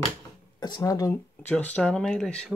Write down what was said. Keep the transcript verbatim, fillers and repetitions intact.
It's not just anime they show.